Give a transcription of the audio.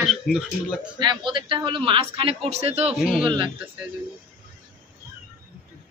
সুন্দর সুন্দর লাগছে। হ্যাঁ, ওদেরটা হলো মাঝখানে পড়ছে তো সুন্দর লাগতেছে এই জন্য।